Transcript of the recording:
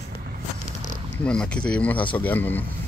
Bueno, aquí seguimos asoleándonos.